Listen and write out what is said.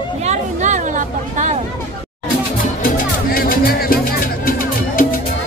Ya arruinaron la portada.